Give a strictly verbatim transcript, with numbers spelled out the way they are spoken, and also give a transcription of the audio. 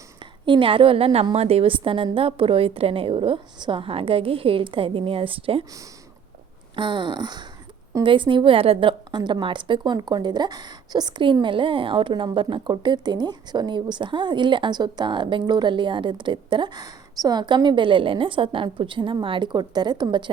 ಇನ್ಯಾರೂ ಅಲ್ಲ, ನಮ್ಮ ದೇವಸ್ಥಾನದ ಪುರೋಹಿತರೇ ಇವರು. ಸೊ ಹಾಗಾಗಿ ಹೇಳ್ತಾ ಇದ್ದೀನಿ ಅಷ್ಟೇ. ಗೈಸ್, ನೀವು ಯಾರಾದರೂ ಅಂದರೆ ಮಾಡಿಸ್ಬೇಕು ಅಂದ್ಕೊಂಡಿದ್ರೆ ಸೊ ಸ್ಕ್ರೀನ್ ಮೇಲೆ ಅವ್ರ ನಂಬರ್ನ ಕೊಟ್ಟಿರ್ತೀನಿ. ಸೊ ನೀವು ಸಹ ಇಲ್ಲೇ ಸುತ್ತ ಬೆಂಗಳೂರಲ್ಲಿ ಯಾರಾದರೂ ಇರ್ತಾರೆ, ಸೊ ಕಮ್ಮಿ ಬೆಲೆಯಲ್ಲೇ ಸತ್ಯನಾರಾಯಣ ಪೂಜೆನ ಮಾಡಿ ಕೊಡ್ತಾರೆ, ತುಂಬ.